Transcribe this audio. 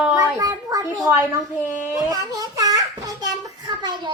อย พี่พลอยน้องเพชร เพชรจ้าเพชรเข้าไปเลย